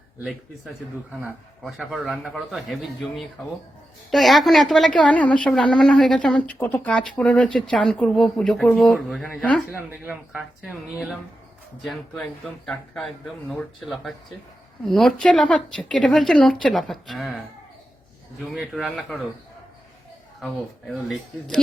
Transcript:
Leg piece আছে দুখানা, কষা করো, রান্না করো তো হেভি জমিয়ে খাবো। তো এখন এতবেলা কেউ আনে? আমার সব রান্না বান্না হয়ে গেছে, আমার কত কাজ পড়ে রয়েছে, চান করবো, পুজো করবো। ওখানে যাচ্ছিলাম, দেখলাম কাটছে, নিয়ে এলাম, জ্যান্ত একদম টাটকা, একদম নড়ছে লাফাচ্ছে। নড়ছে লাফাচ্ছে, কেটে ফেলছে, নড়ছে লাফাচ্ছে। হ্যাঁ, জমিয়ে একটু রান্না করো, খাবো। একদম লেগ পিস।